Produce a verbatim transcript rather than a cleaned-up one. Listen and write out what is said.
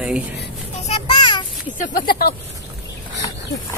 Isa pa. Isa pa daw.